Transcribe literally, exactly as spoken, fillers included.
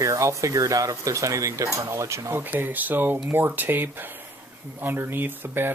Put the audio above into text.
Here, I'll figure it out. If there's anything different, I'll let you know. Okay, so more tape underneath the battery.